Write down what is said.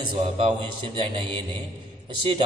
စွာ ပါဝင်ယှဉ်ပြိုင်နိုင်ရေးနှင့် အရှေ့တောင်